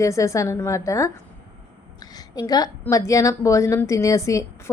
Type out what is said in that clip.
చేసేసాను అనమాట. ఇంకా మధ్యాహ్నం భోజనం తినేసి.